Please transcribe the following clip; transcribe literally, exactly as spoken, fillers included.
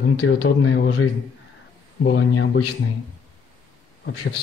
Внутриутробная его жизнь была необычной. Вообще.